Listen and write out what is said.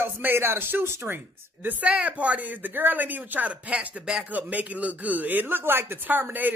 Made out of shoestrings. The sad part is the girl ain't even try to patch the back up, make it look good. It looked like the Terminator.